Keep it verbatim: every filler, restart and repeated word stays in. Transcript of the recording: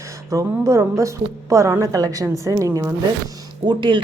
ரொம்ப ரொம்ப சூப்பரான கலெக்ஷன்ஸு. நீங்கள் வந்து ஊட்டியில்.